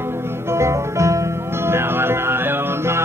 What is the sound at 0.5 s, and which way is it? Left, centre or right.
Music, right.